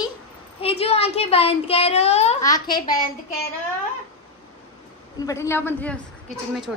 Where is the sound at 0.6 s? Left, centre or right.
Centre.